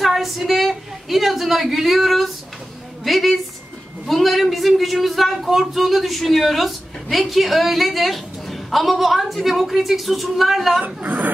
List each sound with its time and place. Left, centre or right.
0.0 s a sound: centre
4.1 s speech: centre
11.0 s a woman's voice: right